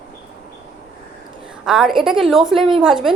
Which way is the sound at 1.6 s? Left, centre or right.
Centre.